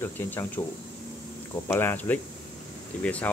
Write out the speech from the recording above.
Được trên trang chủ của Panasonic. Thì về sau.